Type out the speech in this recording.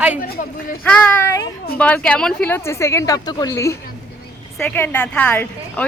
High. বল, কেমন feel হচ্ছে? Second top তো করলি। সেকেন্ড না, থার্ড। ওই।